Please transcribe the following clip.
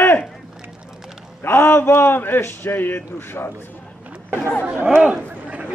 Dám vám ešte jednu šancu.